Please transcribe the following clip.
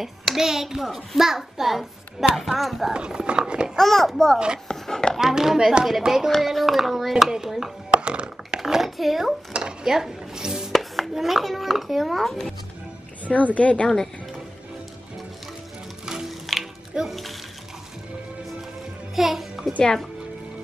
Big. Both. Both. Both. Both. I want both. Okay. I want both. Yeah, we both get a big one and a little one, a big one. You too? Yep. You're making one too, Mom? Smells good, don't it? Oop. Okay. Good job.